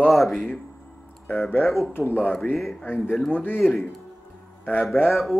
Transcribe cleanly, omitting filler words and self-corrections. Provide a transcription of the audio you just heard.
Âbâ'ut tullabi indel mudiri. Âbâ'u.